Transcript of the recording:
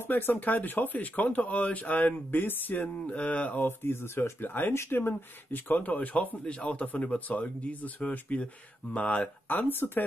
Aufmerksamkeit. Ich hoffe, ich konnte euch ein bisschen auf dieses Hörspiel einstimmen. Ich konnte euch hoffentlich auch davon überzeugen, dieses Hörspiel mal anzutesten.